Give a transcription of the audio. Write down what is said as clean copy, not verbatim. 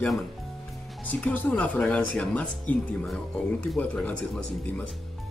Llaman. Si quiero hacer una fragancia más íntima o un tipo de fragancias más íntimas,